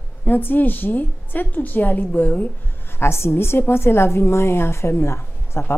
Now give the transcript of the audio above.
Yon ti ji, se tout ji a li bwè wi. A si misye panse l ap vin manyen afè m la, sa p ap.